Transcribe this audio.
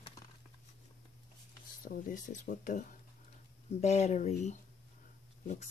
So this is what the battery looks